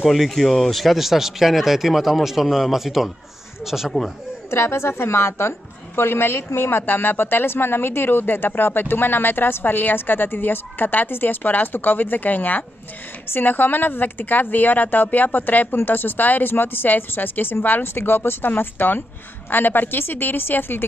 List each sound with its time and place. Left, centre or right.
0.0 s speech: centre
4.5 s a woman's voice: left
5.9 s a woman's voice: left